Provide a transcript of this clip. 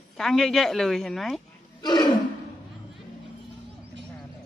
ช้างเยอะแยะเลยเห็นไหม